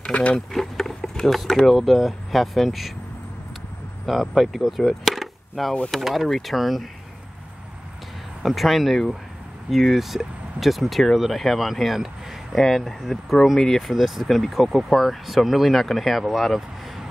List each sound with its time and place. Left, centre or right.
0.0 s speech: left
0.5 s a sound: centre
1.5 s speech: centre
4.0 s speech: centre
8.4 s speech: centre